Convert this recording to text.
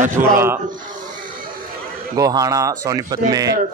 मथुरा गोहाना सोनीपत में।